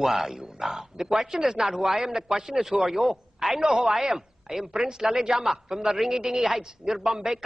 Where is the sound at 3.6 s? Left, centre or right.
Centre.